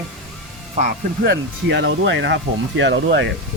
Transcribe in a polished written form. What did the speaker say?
ฝากเพื่อนๆเชียร์เราด้วยนะครับผมเชียร์เราด้วย